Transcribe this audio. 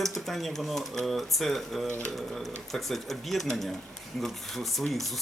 Це питання, воно, це, так сказати, об'єднання в своїх.